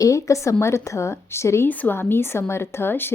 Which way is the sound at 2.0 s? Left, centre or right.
Left.